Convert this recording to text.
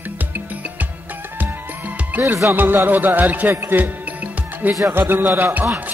Bir zamanlar o da erkekti, nice kadınlara ah.